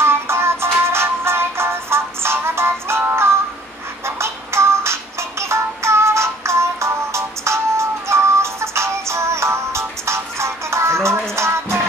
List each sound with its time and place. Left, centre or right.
0.0 s music: right